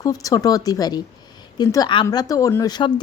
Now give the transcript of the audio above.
খুব ছোট হতে পারি, কিন্তু আমরা তো অন্য সব।